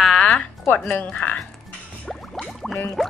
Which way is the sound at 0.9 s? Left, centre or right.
Left.